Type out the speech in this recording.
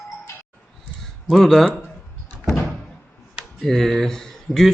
Bunu da güz.